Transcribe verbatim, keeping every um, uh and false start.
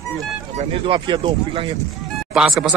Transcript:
Yo, ini dua pia do bilang yo. Pas ke pasar.